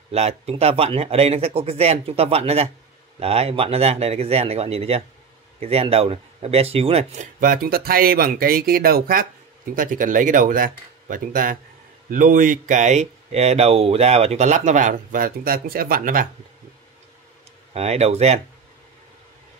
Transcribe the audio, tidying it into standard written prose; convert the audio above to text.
Là chúng ta vặn nhé. Ở đây nó sẽ có cái gen, chúng ta vặn nó ra. Đấy, vặn nó ra. Đây là cái gen này, các bạn nhìn thấy chưa? Cái gen đầu này nó bé xíu này. Và chúng ta thay bằng cái đầu khác, chúng ta chỉ cần lấy cái đầu ra và chúng ta lôi cái đầu ra và chúng ta lắp nó vào, và chúng ta cũng sẽ vặn nó vào. Đấy, đầu gen.